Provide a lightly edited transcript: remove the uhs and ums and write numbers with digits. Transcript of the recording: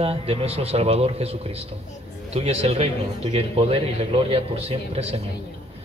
De nuestro Salvador Jesucristo. Tuyo es el reino, tuyo el poder y la gloria por siempre, Señor.